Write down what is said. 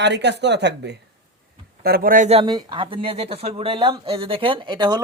আরি কাজ করা থাকবে। তারপরে এই যে আমি হাতে নিয়ে যেটা ছবি উঠাইলাম, এই যে দেখেন, এটা হলো।